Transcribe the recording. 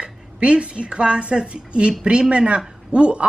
Pivski kvasac i primena u